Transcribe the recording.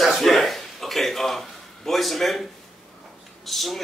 That's right. Okay, Boyz II Men, soon.